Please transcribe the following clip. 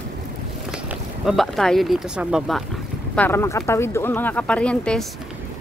Baba tayo dito sa baba para makatawid doon, mga kaparyentes.